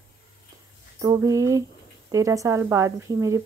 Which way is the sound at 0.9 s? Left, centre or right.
Centre.